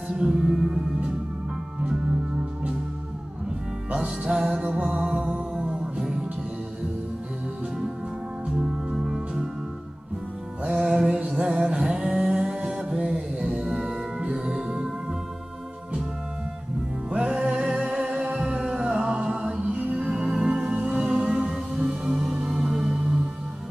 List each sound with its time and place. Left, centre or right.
0.1 s music: centre
4.3 s music: centre
8.5 s music: centre
10.8 s music: centre
11.1 s music: right; by 12.5 s centre
12.6 s music: right
13.6 s music: centre
14.2 s music: right
17.1 s music: right
21.7 s music: centre